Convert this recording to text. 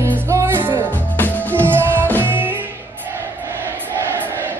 ¿Cómo dice? Y a mí.